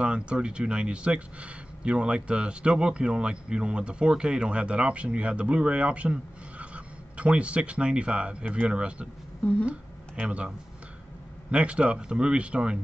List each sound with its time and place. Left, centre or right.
0.0 s speech: right
11.5 s speech: right